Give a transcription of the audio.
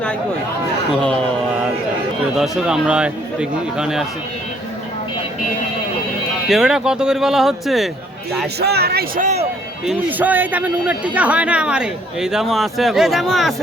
ও আচ্ছা। প্রিয় দর্শক, আমরা দেখি এখানে আসি। কেউটা কত করে বলা হচ্ছে? 300, 250, 200। এই দামে নুনের টিকা হয় না আমারে। এই দামও আছে এখন। এই দামও আছে।